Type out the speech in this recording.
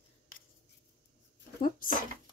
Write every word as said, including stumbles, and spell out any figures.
Whoops.